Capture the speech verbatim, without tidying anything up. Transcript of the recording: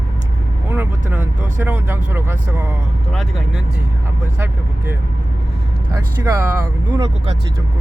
오늘부터는 또 새로운 장소로 가서 도라지가 있는지 한번 살펴볼게요. 날씨가 눈 올 것 같이 좀.